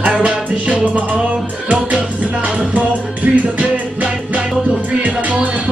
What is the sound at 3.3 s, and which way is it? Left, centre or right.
Music, right.